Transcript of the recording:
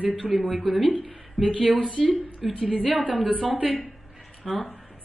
Tous les maux économiques, mais qui est aussi utilisé en termes de santé. Hein.